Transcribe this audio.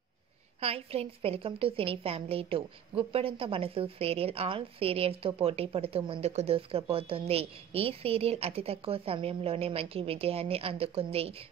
Hi friends, welcome to cine family 2. Guppedantha Manasu serial all సీరియల్స్తో పోటీ పడుతూ ముందుకు దూసుకుపోతుంది. ఈ సీరియల్ అతి తక్కువ సమయంలోనే మంచి విజయాన్ని అందుకుంది.